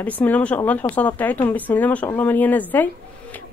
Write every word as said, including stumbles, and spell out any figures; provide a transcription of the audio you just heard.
بسم الله ما شاء الله الحصاله بتاعتهم بسم الله ما شاء الله مليانة إزاي.